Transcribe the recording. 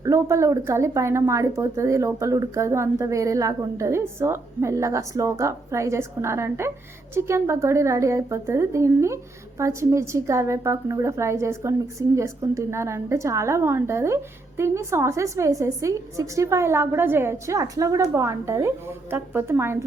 లోపల ఉడకాలి, పైన మాడిపోతుంది, లోపల ఉడకదు, అంత వేరేలాగా ఉంటుంది. సో మెల్లగా స్లోగా ఫ్రై చేసుకున్నారంటే చికెన్ పకోడీ రెడీ అయిపోతుంది. దీన్ని పచ్చిమిర్చి కరివేపాకును కూడా ఫ్రై చేసుకొని మిక్సింగ్ చేసుకుని తిన్నారంటే చాలా బాగుంటుంది. దీన్ని సాసెస్ వేసేసి 65 లాగా కూడా చేయొచ్చు, అట్లా కూడా బాగుంటుంది. కాకపోతే మా ఇంట్లో